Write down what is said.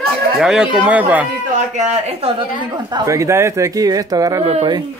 Ya vio cómo es, va. Va a quedar esto, no tengo contado. Pero quitar este de aquí, esto, agarrarlo por ahí.